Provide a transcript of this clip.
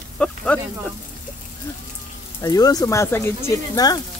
Ayun, sumasagitsit na.